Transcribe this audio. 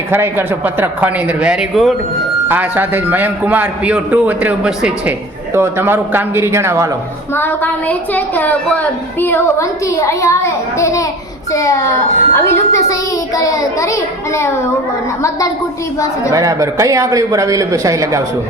ખરાઈ કરશો પત્રક ખ ની અંદર. Very good. આ સાથે જ મયંક કુમાર PO 2 અત્રે ઉપસ્થિત છે, તો તમારું કામગીરી જણાવો, હાલો. મારું કામ એ છે કે કોઈ PO 1થી અહીંયા આવે તેને અવિલુપ્ત સહી કરી અને મતદાન કુટી પાસે જવાનું. બરાબર. કઈ આંગળી ઉપર અવિલુપ્ત સહી લગાવશો?